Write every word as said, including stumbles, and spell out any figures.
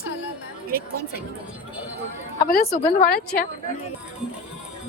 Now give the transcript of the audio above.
આ બધા સુગંધ વાળા જ છે.